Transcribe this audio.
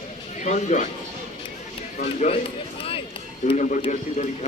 Sanjay, Sanjay 2 নম্বর jersey.